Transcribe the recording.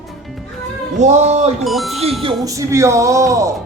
와, 이거 어떻게 이게 50이야?